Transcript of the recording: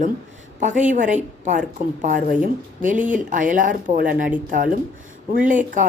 பகைவரைப் பார்க்கும் பார்வையும், வெளியில் அயலார் போல நடித்தாலும் உள்ளே.